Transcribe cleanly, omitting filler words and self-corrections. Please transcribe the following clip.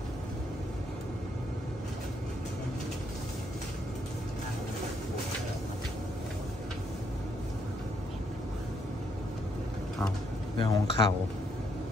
เอา เรื่องของเขา